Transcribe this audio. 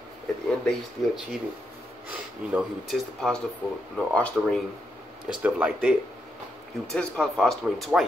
At the end of the day, he still cheated. You know, he was tested positive for, you know, Ostarine and stuff like that. He was tested positive for Ostarine twice.